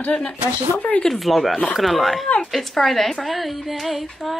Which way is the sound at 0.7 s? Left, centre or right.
Left.